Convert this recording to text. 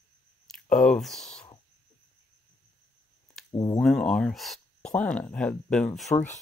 of when our planet had been first